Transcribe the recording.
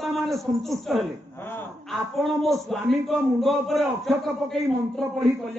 ମାନେ ସନ୍ତୁଷ୍ଟ ହେଲେ। ଆପଣ ମୋ ସ୍ୱାମୀଙ୍କ ମୁଣ୍ଡ ଉପରେ ଅକ୍ଷତ ପକେଇ ମନ୍ତ୍ର ପଢି।